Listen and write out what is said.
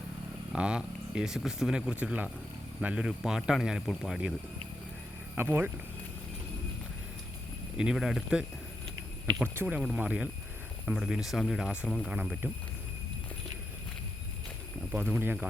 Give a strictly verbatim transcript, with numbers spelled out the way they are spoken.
ആ യേശുക്രിസ്തുവിനെ കുറിച്ചിട്ടുള്ള നല്ലൊരു പാട്ടാണ് ഞാനിപ്പോൾ പാടിയത്. അപ്പോൾ ഇനിവിടെ അടുത്ത് കുറച്ചുകൂടി അങ്ങോട്ട് മാറിയാൽ നമ്മുടെ ബിനുസ്വാമിയുടെ ആശ്രമം കാണാൻ പറ്റും. അപ്പോൾ അതുകൊണ്ട് ഞാൻ.